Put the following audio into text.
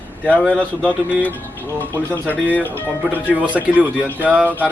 त्यावेळेला सुद्धा तुम्ही पोलिसांसाठी कॉम्प्युटरची व्यवस्था केली होती आणि त्या.